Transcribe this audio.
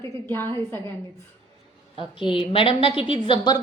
की घ्या हे सगळ्यांनीच. ओके, मॅडम ना किती जबरदस्त.